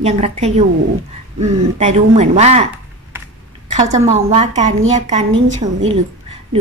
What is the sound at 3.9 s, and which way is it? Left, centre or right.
A woman's voice, centre.